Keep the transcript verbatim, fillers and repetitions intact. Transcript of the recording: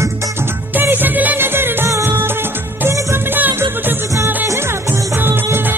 तेरी शक्ल नजर ना आवे, दिल कमला डुब डुब जावे, रब।